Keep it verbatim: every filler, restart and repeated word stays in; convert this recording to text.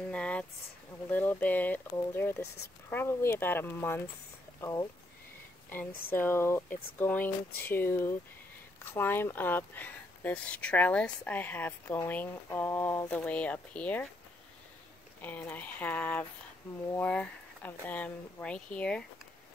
That's a little bit older. This is probably about a month old. And so it's going to climb up this trellis I have going all the way up here. And I have more of them right here.